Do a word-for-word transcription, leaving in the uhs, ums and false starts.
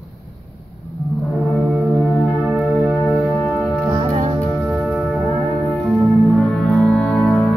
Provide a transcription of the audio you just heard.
Got him. Got him.